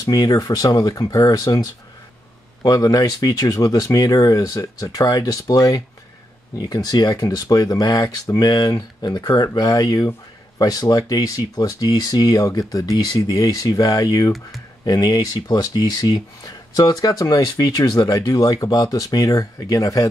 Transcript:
Meter for some of the comparisons. One of the nice features with this meter is it's a tri-display. You can see I can display the max, the min, and the current value. If I select AC plus DC, I'll get the DC, the AC value, and the AC plus DC. So it's got some nice features that I do like about this meter. Again, I've had